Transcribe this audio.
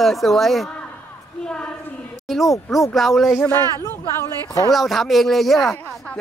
สวย ลูกเราเลยใช่ไหม ค่ะลูกเราเลย ของเราทำเองเลยใช่ไหม ใช่ค่ะทำ